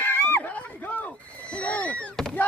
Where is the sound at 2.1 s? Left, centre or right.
Centre.